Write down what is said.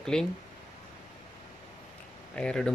Air udah.